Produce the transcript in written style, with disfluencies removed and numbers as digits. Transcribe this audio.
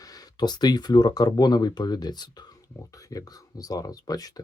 Товстий флюрокарбоновий повідець. От, як зараз, бачите.